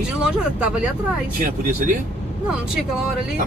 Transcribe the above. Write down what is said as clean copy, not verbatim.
De longe, ela tava ali atrás. Tinha a polícia ali? Não, não tinha aquela hora ali. Ah,